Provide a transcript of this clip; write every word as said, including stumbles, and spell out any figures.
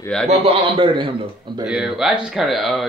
Yeah, I but, but I'm better than him though. I'm better. Yeah, I just kind of uh,